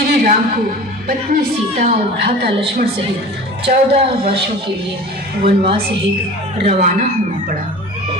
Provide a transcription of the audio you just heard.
श्री राम को पत्नी सीता और भ्राता लक्ष्मण सहित 14 वर्षों के लिए वनवास हेतु रवाना होना पड़ा।